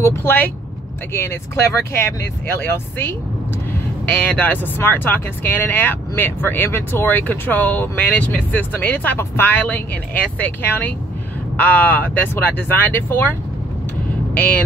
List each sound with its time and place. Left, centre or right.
0.0 s speech: left
4.4 s speech: left